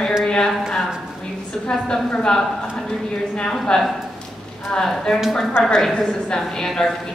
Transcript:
Area. We've suppressed them for about 100 years now, but they're an important part of our ecosystem and our community.